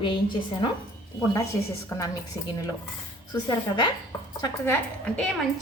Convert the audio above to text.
వేయించేసాను, గుండా చేసేసుకున్నాను మిక్సీ గిన్నెలో. చూసారు కదా, చక్కగా అంటే మంచి.